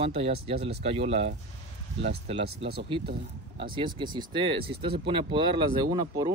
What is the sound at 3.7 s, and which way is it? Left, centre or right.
Speech, centre.